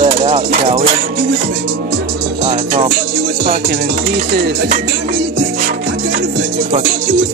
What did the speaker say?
That out, shall we? It's all fucking in pieces. Fuck.